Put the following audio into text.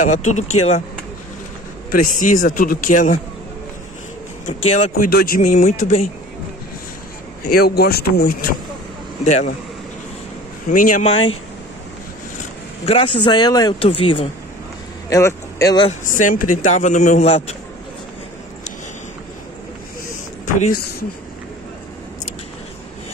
Ela tudo que ela precisa, tudo que ela... Porque ela cuidou de mim muito bem. Eu gosto muito dela. Minha mãe, graças a ela eu tô viva. Ela sempre estava no meu lado. Por isso.